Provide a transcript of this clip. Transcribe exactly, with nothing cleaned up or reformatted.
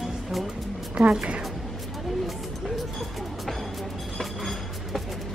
Tak.